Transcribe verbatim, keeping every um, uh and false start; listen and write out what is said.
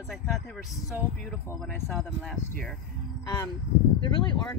I thought they were so beautiful when I saw them last year. Um, they're really ornamental.